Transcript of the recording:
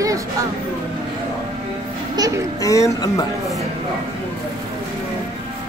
And a knife.